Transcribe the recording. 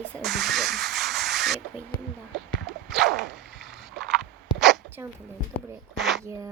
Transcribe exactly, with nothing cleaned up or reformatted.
Neyse, özür dilerim. Şuraya koyayım da. Çantalarımı da buraya koyayım.